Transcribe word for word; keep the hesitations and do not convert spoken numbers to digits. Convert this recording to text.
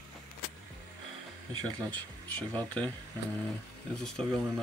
Wyświetlacz trzy waty. Jest ustawiony na